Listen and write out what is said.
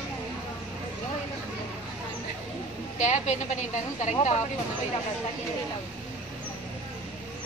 Tape என்ன பண்ணிட்டாங்க? கரெக்டாக ஆஃப் பண்ண.